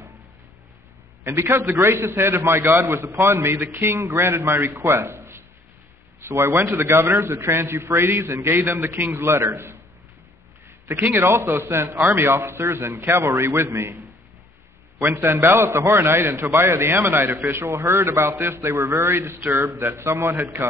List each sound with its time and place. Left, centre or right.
1.2 s a man's voice: right
10.9 s a man's voice: right
15.0 s a man's voice: right